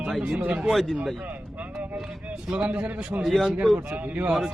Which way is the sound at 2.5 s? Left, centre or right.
Right.